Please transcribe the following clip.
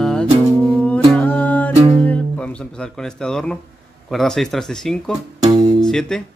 Adoraré. Podemos empezar con este adorno. Cuerda 6, traste 5, 7.